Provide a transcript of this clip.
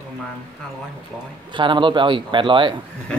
ประมาณ500 600 ค่าน้ำมันรถไปเอาอีก800